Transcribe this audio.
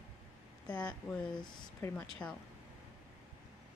That was pretty much hell.